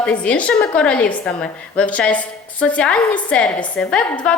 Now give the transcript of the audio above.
З іншими королівствами, вивчай соціальні сервіси Web